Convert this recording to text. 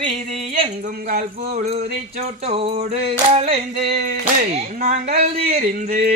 வீதி எங்கும் கால் புழுதி சோட்டோடு அலைந்து நாங்கள் திரிந்து.